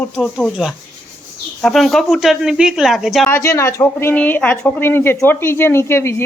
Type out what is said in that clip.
તું તું જો, આપણને કબૂતરની બીક લાગે. આ છે ને આ છોકરીની જે ચોટી છે ને એ કેવી છે.